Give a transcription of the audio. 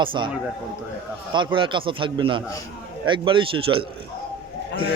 কাঁচা। মঙ্গলবার পর্যন্ত, হ্যাঁ, কাঁচা। তারপরে আর কাঁচা থাকবে না, একবারেই শেষ হয়।